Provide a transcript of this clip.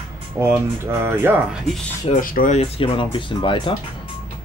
Und ja, ich steuere jetzt hier mal noch ein bisschen weiter.